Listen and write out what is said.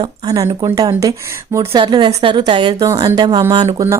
అని అనుకుంటా అంతే. 3 సార్లు వేస్తారు, తాగేద్దాం అంతే మామ అనుకుందాం.